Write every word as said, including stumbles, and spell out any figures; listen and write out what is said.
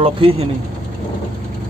Lebih ini.